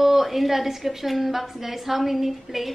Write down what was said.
In the description box guys, how many plates.